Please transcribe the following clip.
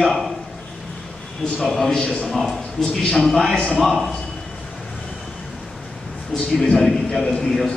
उसका भविष्य समाप्त, उसकी क्षमताएं समाप्त, उसकी बेचारे की क्या गलती है?